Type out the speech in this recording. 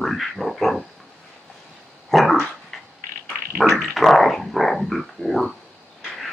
I've hung hundreds, maybe thousands of them before.